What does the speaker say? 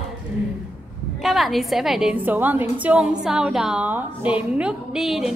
Các bạn ý sẽ phải đếm số bằng tiếng Trung, sau đó đếm nước đi đến.